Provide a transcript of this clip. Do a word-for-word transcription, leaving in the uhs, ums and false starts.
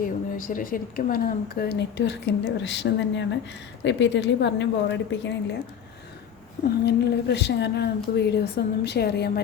ചെയ്യുമെന്ന് ചോദിച്ചാൽ ശരിക്കും പറഞ്ഞാൽ നമുക്ക് നെറ്റ്വർക്കിന്റെ പ്രശ്നം തന്നെയാണ്. റിപ്പീറ്റഡ്ലി പറഞ്ഞ് ബോറടിപ്പിക്കണില്ല. അങ്ങനെയുള്ള പ്രശ്നം കാരണമാണ് നമുക്ക് വീഡിയോസൊന്നും ഷെയർ ചെയ്യാൻ.